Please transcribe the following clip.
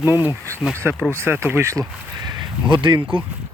Одному на все про все то вийшло годинку.